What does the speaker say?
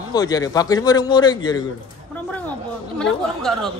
Mbok jare bagus muring-muring jare ngono. Muring-muring apa? Gimana aku gak ero.